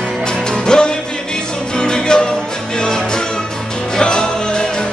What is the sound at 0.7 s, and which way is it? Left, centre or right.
Music, centre.